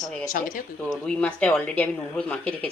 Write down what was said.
হয়ে গেছে। সঙ্গে থেকে। তো রুই মাছটা অলরেডি আমি নুন হলুদ মাখিয়ে রেখেছি।